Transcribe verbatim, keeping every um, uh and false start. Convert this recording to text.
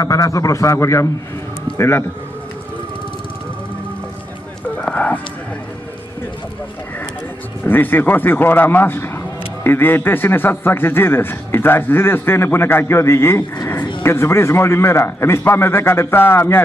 Περάστε μπροστά, αγόρια μου. Ελάτε. Δυστυχώς στη χώρα μας οι διαιτητές είναι σαν τους ταξιτζίδες. Οι ταξιτζίδες φταίνε που είναι κακοί οδηγοί και τους βρίζουμε όλη μέρα. Εμείς πάμε δέκα λεπτά μια.